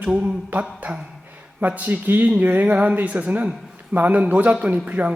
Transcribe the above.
좋은 바탕, 마치 긴 여행을 하는 데 있어서는 많은 노잣돈이 필요한.